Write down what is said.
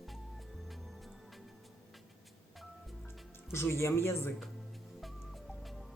Жуем язык.